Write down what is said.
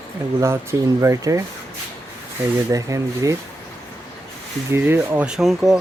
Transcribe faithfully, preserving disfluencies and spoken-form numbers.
এগুলা হচ্ছে ইনভার্টার। এই যে দেখেন গ্রিড, গ্রিডের অসংখ্য।